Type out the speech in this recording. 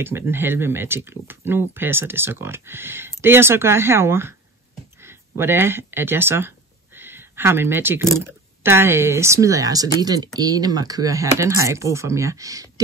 Med den halve Magic Loop. Nu passer det så godt. Det jeg så gør herover, hvor det er, at jeg så har min Magic Loop, der smider jeg altså lige den ene markør her. Den har jeg ikke brug for mere.